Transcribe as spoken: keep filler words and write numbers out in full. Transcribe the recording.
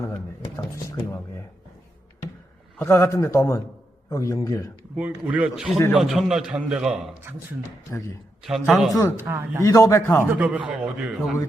것 같네. 장춘 시끄러운 게. 아까 같은데 또 하면 여기 연길. 뭐 우리가 첫날 첫날 잔 데가 장춘. 여기. 잔 데가 장춘 아, 이도백화. 이도백화가 어디예요? 여기.